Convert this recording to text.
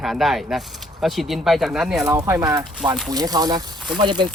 หารได้นะเราฉีดดินไปจากนั้นเนี่ยเราค่อยมาหว่านปุ๋ยให้เขานะไม่ว่าจะเป็น